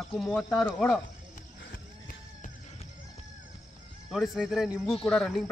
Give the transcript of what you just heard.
4:36 ಓಡೋ. ನೋಡಿ ಸ್ನೇಹಿತರೆ, ನಿಮಗೂ ಕೂಡ ರನ್ನಿಂಗ್.